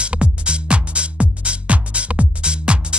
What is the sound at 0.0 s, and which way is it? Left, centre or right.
Music, right.